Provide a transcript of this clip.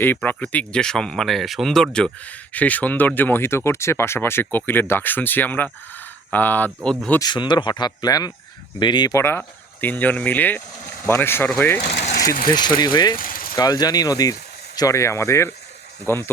এই প্রাকৃতিক যে মানে সৌন্দর্য, সেই সৌন্দর্য মোহিত করছে। পাশাপাশি কোকিলের ডাক শুনছি আমরা। অদ্ভুত সুন্দর। হঠাৎ প্ল্যান, বেরিয়ে পড়া তিনজন মিলে বানেশ্বর হয়ে সিদ্ধেশ্বরী হয়ে কালজানি নদীর চরে আমাদের গন্তব্য।